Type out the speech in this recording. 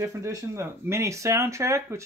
Different edition, the mini soundtrack, which